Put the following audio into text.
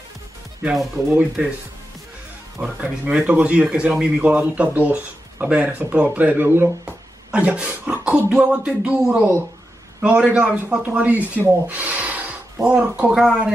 Vediamo un po', uovo in testa. Porca miseria, mi metto così perché sennò mi cola tutto addosso. Va bene, sono pronto, 3, 2, 1. Aia, porco due, quanto è duro! No, raga, mi sono fatto malissimo. Porco cane.